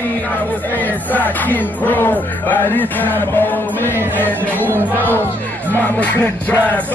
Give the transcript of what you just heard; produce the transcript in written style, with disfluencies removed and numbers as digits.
I was ass I getting grown. By this time, old man had to move on. Mama couldn't drive.